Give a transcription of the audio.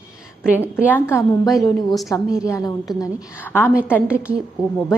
ప్రియాంక ముంబైలోని ఓ స్లమ్ ఏరియాలో ఉంటుందని, ఆమె తండ్రికి ఓ మొబైల్.